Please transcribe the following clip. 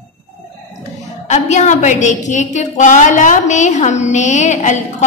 अब यहाँ पर देखिए कि क़ाला में हमने।